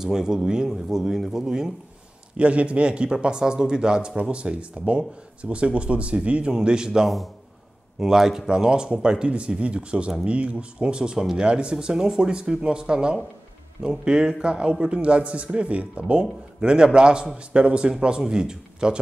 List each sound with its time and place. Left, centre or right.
0.0 s speech: centre
2.3 s speech: right